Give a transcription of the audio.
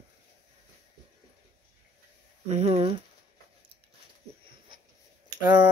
Mm-hmm.